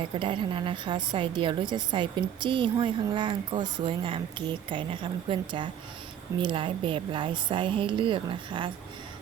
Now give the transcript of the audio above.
ก็ได้ทั้งนั้นนะคะ ใส่เดี่ยวหรือจะใส่เป็นจี้ห้อยข้างล่างก็สวยงามเก๋ไก๋นะคะเพื่อนๆจ๋า มีหลายแบบหลายไซส์ให้เลือกนะคะ